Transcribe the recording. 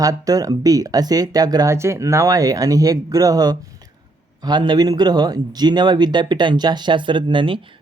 72b असे त्या ग्रहाचे नाव आहे आणि हा नवीन ग्रह जिनेवा विद्यापीठांच्या शास्त्रज्ञांनी.